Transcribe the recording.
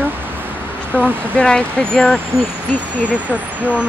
Что он собирается делать, нестись или все-таки он